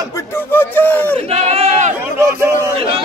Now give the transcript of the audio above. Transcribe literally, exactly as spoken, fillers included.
Bittu Kochhar.